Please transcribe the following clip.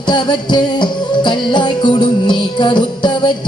കറുത്തവറ്റ് കല്ലായി കുടുങ്ങി കറുത്തവറ്റ്.